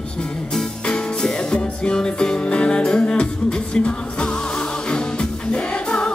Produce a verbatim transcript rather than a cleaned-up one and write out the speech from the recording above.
Said that's the only thing that I learned at school. See my father, I never.